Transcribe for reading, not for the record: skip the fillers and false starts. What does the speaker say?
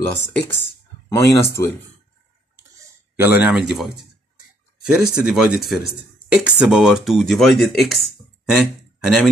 Plus x minus 12. يلا نعمل divided first divided first، x power 2 divided x. ها، هنعمل.